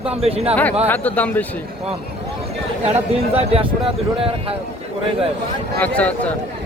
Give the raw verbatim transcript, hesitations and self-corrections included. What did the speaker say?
দাম বেশি না? হ্যাঁ, খাদ্যের দাম বেশি। কম। একটা দিন যায় দেড়শো টাকা, দুশো টাকা করে যায়। আচ্ছা আচ্ছা।